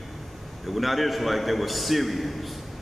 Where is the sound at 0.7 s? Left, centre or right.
Centre.